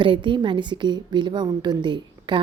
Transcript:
ప్రతి మనిషికి విలువ ఉంటుంది.